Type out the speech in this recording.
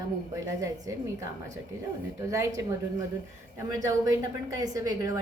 मुंबईला जायचे, मी कामासाठी जाऊन येतो. जायचे मधून मधून. त्यामुळे जाऊबाईंना पण काही असं वेगळं.